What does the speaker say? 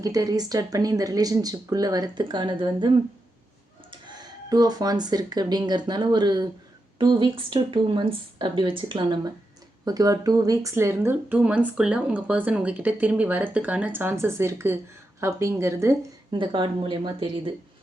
கிட்ட ரீஸ்டார்ட் பண்ணி இந்த ரிலேஷன்ஷிப்குள்ளே வரத்துக்கானது வந்து டூ ஆஃப் வான்ஸ் இருக்குது அப்படிங்கிறதுனால ஒரு 2 weeks to 2 months அப்படி வச்சுக்கலாம் நம்ம, ஓகேவா? 2 வீக்ஸ்லேருந்து 2 மந்த்ஸ்க்குள்ளே உங்கள் பர்சன் உங்ககிட்ட திரும்பி வரத்துக்கான சான்சஸ் இருக்குது அப்படிங்கிறது இந்த கார்டு மூலயமா தெரியுது.